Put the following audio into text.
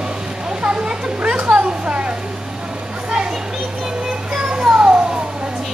Hij gaat net de brug over. Hij gaat niet in de tunnel.